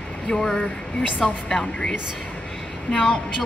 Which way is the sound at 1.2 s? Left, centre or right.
Centre.